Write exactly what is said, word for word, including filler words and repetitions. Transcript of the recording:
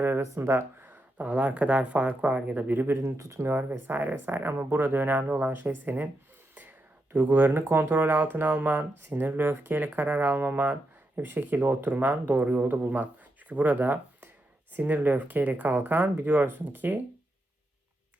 Arasında dağlar kadar fark var ya da biri birini tutmuyor vesaire vesaire. Ama burada önemli olan şey senin duygularını kontrol altına alman, sinirli öfkeyle karar almaman ve bir şekilde oturman, doğru yolda bulman. Çünkü burada sinirli öfkeyle kalkan biliyorsun ki.